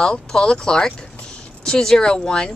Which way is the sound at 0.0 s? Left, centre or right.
Centre.